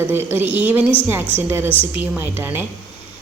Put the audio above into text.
ഒരു ഈവനിങ് സ്നാക്സിന്റെ റെസിപ്പിയുമായിട്ടാണ്.